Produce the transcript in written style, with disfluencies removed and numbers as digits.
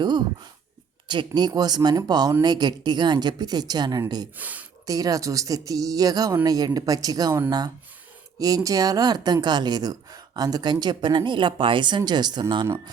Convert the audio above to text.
చట్నీ కోసమని బాగున్నాయి గట్టిగా అని చెప్పి తెచ్చానండి. తీరా చూస్తే తీయగా ఉన్నాయండి, పచ్చిగా ఉన్నా. ఏం చేయాలో అర్థం కాలేదు. అందుకని చెప్పినని ఇలా పాయసం చేస్తున్నాను.